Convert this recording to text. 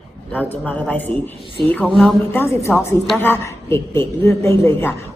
เราจะมาระบายสี สีของเรามีตั้ง 12 สีนะคะ เด็กๆเลือกได้เลยค่ะ